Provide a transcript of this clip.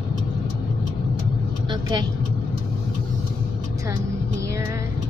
Okay. Turn here.